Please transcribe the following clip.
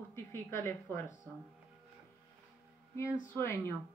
Justifica el esfuerzo. Ni en sueño.